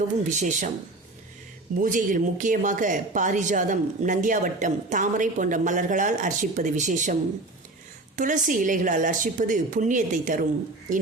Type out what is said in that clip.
மிகவும் விசேஷம். பூஜையில் முக்கியமாக பாரிஜாதம், நந்தியாவட்டம், தாமரை போன்ற மலர்களால் அர்ச்சிப்பது விசேஷம். துளசி இலைகளால் அர்ச்சிப்பது புண்ணியத்தை தரும்.